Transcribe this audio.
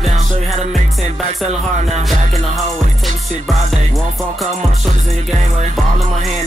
Down. Show you how to make 10 back, selling hard now. Back in the hallway, take shit broad day. One phone call, my shorties in your gangway. Ball in my hand.